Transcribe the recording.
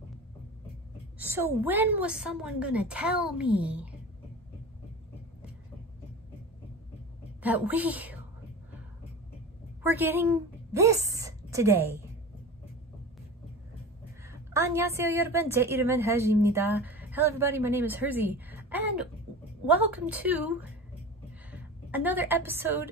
So when was someone gonna tell me that we were getting this today? 안녕하세요 여러분, 제 이름은 Hersey입니다. Hello everybody, my name is Hersey, and welcome to another episode.